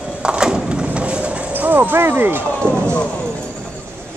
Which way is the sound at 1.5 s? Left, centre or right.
Right.